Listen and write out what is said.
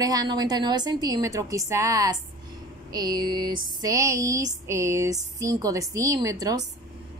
A 99 centímetros, quizás 6, 5 decímetros.